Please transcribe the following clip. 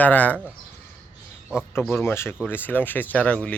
চারা অক্টোবর মাসে করেছিলাম, সেই চারাগুলি।